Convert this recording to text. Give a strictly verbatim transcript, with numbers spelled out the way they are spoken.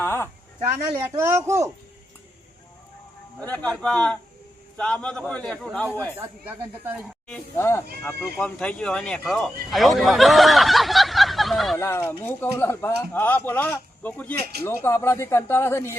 હા. ચાના લેટવા આવો. અરે કારભા, ચામાં તો કોઈ લેટું ના હોય. ચા પીધા કરીને જતા રહેજો. હા. આપણું કામ થઈ ગયું, હવે નીકળો. અને લા- હું કહું લાલભા. હા, બોલો ગોકુળજી. લોકો આપણાથી કંટાળા છે ને.